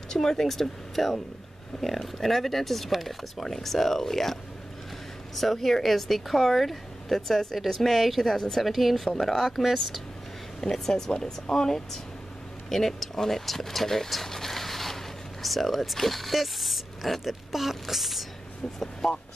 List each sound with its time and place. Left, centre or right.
0.1 s speech: centre
8.3 s speech: centre
8.5 s speech: centre
9.6 s speech: centre
10.6 s speech: centre
11.1 s speech: left; by 14.1 s centre
14.1 s a sound: centre
15.4 s speech: centre